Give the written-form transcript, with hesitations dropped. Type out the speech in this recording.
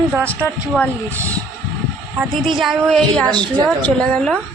10টা 44। আর দিদি যাই এই আসলো, চলে গেল।